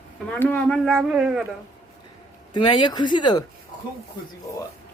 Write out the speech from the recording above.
মানু, আমার লাভ হয়ে গেল। তুমি আজকে খুশি তো? খুব খুশি বাবা।